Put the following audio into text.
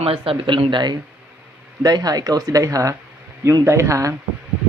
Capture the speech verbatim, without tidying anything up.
Masasabi ko lang, Day. Day ha, ikaw si Day ha. Yung Day ha.